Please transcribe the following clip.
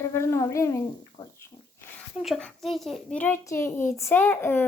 Перевернула, блин, він коричневий. Ну ничего, смотрите, берете яйце,